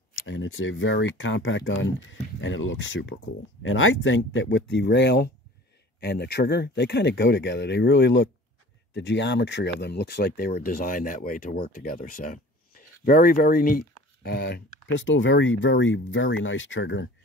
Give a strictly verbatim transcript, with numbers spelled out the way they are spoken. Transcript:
And it's a very compact gun, and it looks super cool. And I think that with the rail and the trigger, they kind of go together. They really look, the geometry of them looks like they were designed that way to work together. So very, very neat uh, pistol. Very, very, very nice trigger.